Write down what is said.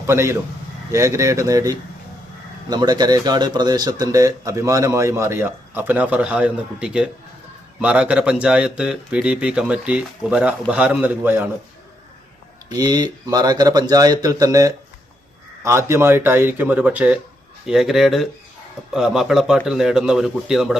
ഒപ്പനയിലും A grade നേടി നമ്മുടെ കരേക്കാട് പ്രദേശത്തിന്റെ അഭിമാനമായി മാറിയ അഫ്ന ഫർഹ എന്ന കുട്ടിക്ക് മാറാക്കര പഞ്ചായത്ത് PDP committee ഉപഹാരം നൽകുകയാണ്. ഈ മാറാക്കര പഞ്ചായത്തിൽ തന്നെ ആദ്യമായിട്ടായിരിക്കും ഒരു പക്ഷേ എ ഗ്രേഡ് മാപ്പിളപ്പാട്ടിൽ നേടുന്ന ഒരു കുട്ടി നമ്മുടെ.